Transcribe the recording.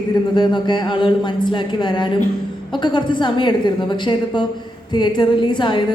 ചെയ്തിരുന്നത് എന്നൊക്കെ ആളുകൾ മനസ്സിലാക്കി വരാനും ഒക്കെ കുറച്ച് സമയം എടുത്തിരുന്നു. പക്ഷേ ഇതിപ്പോൾ തിയേറ്റർ റിലീസ് ആയത്.